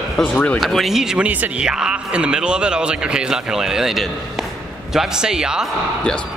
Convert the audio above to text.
That was really good. When he said yeah in the middle of it, I was like, okay, he's not going to land it. And he did. Do I have to say yeah? Yes.